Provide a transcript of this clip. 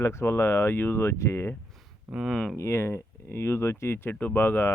వల్ల యూజ్ వచ్చి చెట్టు బాగా.